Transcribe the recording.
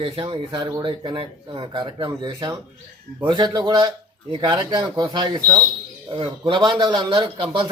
చేశాం. ఈసారి కూడా ఇక్కడనే కార్యక్రమం చేశాం. భవిష్యత్తులో కూడా ఈ కార్యక్రమం కొనసాగిస్తాం. కుల బాంధవులు అందరూ కంపల్సరీ.